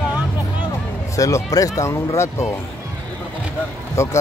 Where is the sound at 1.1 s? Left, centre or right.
Left.